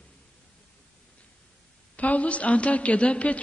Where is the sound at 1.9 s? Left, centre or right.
Left.